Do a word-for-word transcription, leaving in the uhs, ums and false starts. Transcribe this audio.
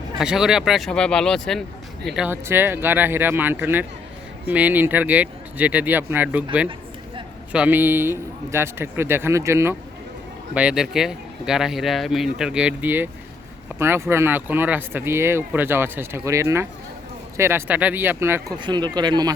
আশা করি আপনারা সবাই ভালো আছেন। এটা হচ্ছে গারা হেরা মাউন্টেনের main inter gate, যেটা দিয়ে আপনারা ঢুকবেন। সো আমি জাস্ট একটু দেখানোর জন্য ভাইয়াদেরকে গারা হেরা ইন্টার গেট দিয়ে আপনারা পুরানা কোনো রাস্তা দিয়ে উপরে যাওয়ার চেষ্টা করেন না, সেই রাস্তাটা দিয়ে আপনারা খুব সুন্দর করে নোমা।